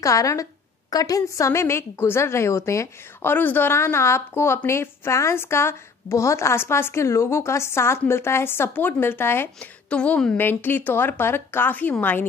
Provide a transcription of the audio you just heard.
कारण कठिन समय में गुजर रहे होते हैं और उस दौरान आपको अपने फैंस का, बहुत आसपास के लोगों का साथ मिलता है, सपोर्ट मिलता है, तो वो मेंटली तौर पर काफ़ी मायने।